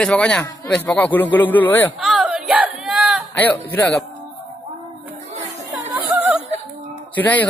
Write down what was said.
Wes pokoknya, wes pokok gulung-gulung dulu, ayo. Ayo, sudah enggak? Sudah, ayo.